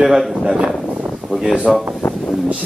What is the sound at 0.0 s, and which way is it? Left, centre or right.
Speech, centre.